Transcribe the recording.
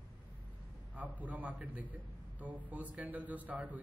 आप पूरा मार्केट देखें तो फर्स्ट कैंडल जो स्टार्ट हुई।